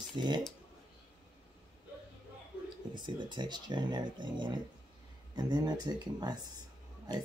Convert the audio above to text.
See it? You can see the texture and everything in it. And then I took my ice.